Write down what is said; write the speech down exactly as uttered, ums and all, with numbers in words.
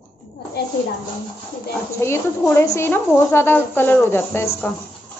ऐसे ही डाल देंगे। अच्छा, ये तो थोड़े से ही ना बहुत ज़्यादा कलर हो जाता है इसका।